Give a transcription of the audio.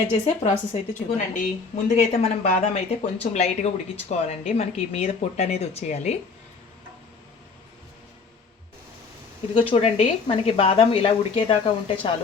చేసే ప్రాసెస్ అయితే చూడండి. ముందుగా అయితే మనం బాదాం అయితే కొంచెం లైట్గా ఉడికించుకోవాలండి. మనకి మీద పొట్టు అనేది వచ్చేయాలి. ఇదిగో చూడండి, మనకి బాదాం ఇలా ఉడికేదాకా ఉంటే చాలు.